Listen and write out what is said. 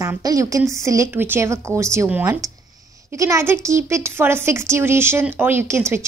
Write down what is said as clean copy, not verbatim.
You can select whichever course you want. You can either keep it for a fixed duration or you can switch.